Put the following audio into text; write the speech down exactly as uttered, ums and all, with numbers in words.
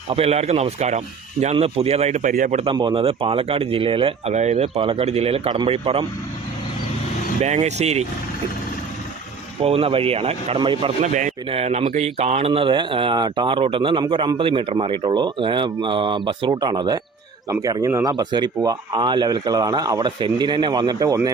അപ്പോൾ എല്ലാവർക്കും നമസ്കാരം. ഞാൻ ഇന്ന് പുതിയതായിട്ട് പരിചയപ്പെടുത്താൻ പോകുന്നത് പാലക്കാട് ജില്ലയിലെ, അതായത് പാലക്കാട് ജില്ലയിലെ കടമ്പഴിപ്പുറം വേങ്ങശ്ശേരി പോകുന്ന വഴിയാണ്. കടമ്പഴിപ്പുറത്ത് നിന്ന് വേ പിന്നെ നമുക്ക് ഈ കാണുന്നത് ആ, ടാർ റൂട്ടിൽ നിന്ന് നമുക്കൊരു അമ്പത് മീറ്റർ മാറിയിട്ടുള്ളൂ. ഏ, ആ, ബസ് റൂട്ടാണത്. നമുക്ക് ഇറങ്ങി നിന്നാൽ ബസ് കയറി പോവുക, ആ ലെവലിലേക്കുള്ളതാണ്. അവിടെ സെൻറ്റിന് തന്നെ വന്നിട്ട് ഒന്നേ.